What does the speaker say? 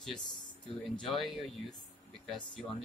Just to enjoy your youth because you only